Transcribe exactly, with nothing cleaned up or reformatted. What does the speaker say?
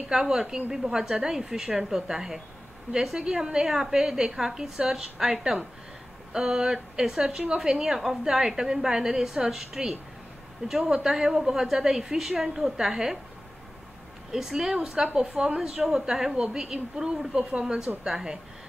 का वर्किंग भी बहुत ज़्यादा इफिशिएंट होता है। जैसे कि हमने यहाँ पे देखा कि search item, searching of any of the item in binary search tree जो होता है, वो बहुत ज़्यादा इफिशिएंट होता है, इसलिए उसका परफॉर्मेंस जो होता है, वो भी इम्प्रूव्ड परफॉर्मेंस होता है।